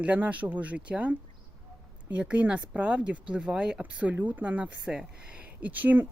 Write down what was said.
Для нашого життя, який насправді впливає абсолютно на все. І чим